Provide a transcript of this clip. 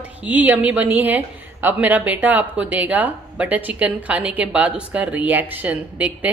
ही yummy बनी है। अब मेरा बेटा आपको देगा बटर चिकन खाने के बाद उसका रिएक्शन, देखते।